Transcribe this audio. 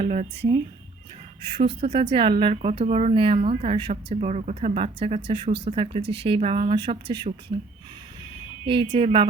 ভালো আছি। সুস্থতা যে আল্লাহর কত বড় নেয়ামত, আর সবচেয়ে বড় কথা বাচ্চা কাচ্চা সুস্থ থাকলে যে সেই বাবা মা সবচেয়ে সুখী। এই যে বাবা।